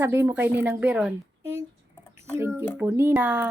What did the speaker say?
Sabi mo kay Ninang Biron. Thank you. Thank you po, Ninang.